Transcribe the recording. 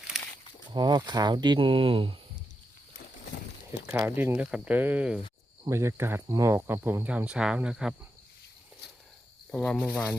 อ๋อขาวดิน เห็ดขาวดินนะครับเด้อบรรยากาศหมอกครับผมยามเช้านะครับ เพราะว่าเมื่อวาน